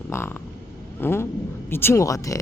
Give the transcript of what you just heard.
막, 어? 미친 것 같아.